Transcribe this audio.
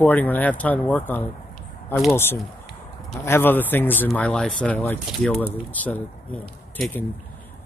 Recording when I have time to work on it. I will soon. I have other things in my life that I like to deal with instead of, you know, taking